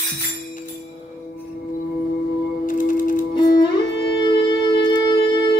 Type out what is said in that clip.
(no speech)